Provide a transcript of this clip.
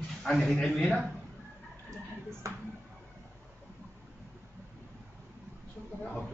عندي حديد علوي هنا. أحط.